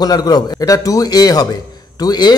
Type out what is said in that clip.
Coconut Grove, এটা 2A হবে, 2A।